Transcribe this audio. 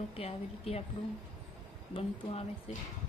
કે આવી રીતે આપણું બનતું આવે છે.